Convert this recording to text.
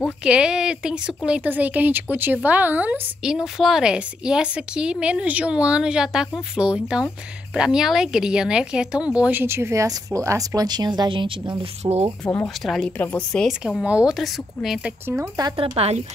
Porque tem suculentas aí que a gente cultiva há anos e não floresce. E essa aqui, menos de um ano, já tá com flor. Então, pra minha alegria, né? Porque é tão bom a gente ver as plantinhas da gente dando flor. Vou mostrar ali pra vocês que é uma outra suculenta que não dá trabalho.